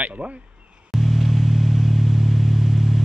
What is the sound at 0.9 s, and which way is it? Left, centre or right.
Vehicle, centre.